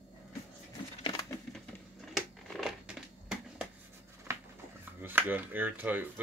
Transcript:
This got an airtight.